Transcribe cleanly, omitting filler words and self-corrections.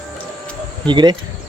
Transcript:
इकडे.